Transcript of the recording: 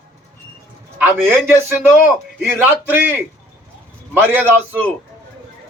ఆమె ఏం చేసిందో ఈ రాత్రి మరియదాసు.